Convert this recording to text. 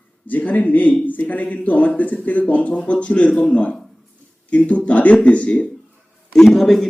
যেখানে নেই সেখানে কিন্তু আমাদের দেশের থেকে কম সম্পদ ছিল এরকম নয়, কিন্তু তাদের দেশে এইভাবে।